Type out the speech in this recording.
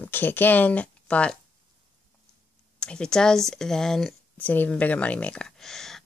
kick in, but if it does, then it's an even bigger moneymaker.